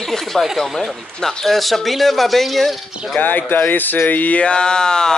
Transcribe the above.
Dichterbij komen, hè? Nou, Sabine, waar ben je? Kijk, daar is ze. Ja.